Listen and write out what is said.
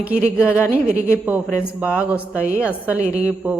ఇరిగా కానీ విరిగిపోవు ఫ్రెండ్స్, బాగా వస్తాయి, అస్సలు ఇరిగిపోవు.